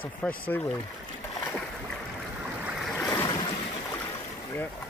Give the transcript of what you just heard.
Some fresh seaweed. Yeah.